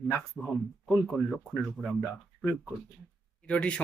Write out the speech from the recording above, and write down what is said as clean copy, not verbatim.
নাক্সভম কোন কোন লক্ষণের উপর আমরা প্রয়োগ করব। ভিডিওটি।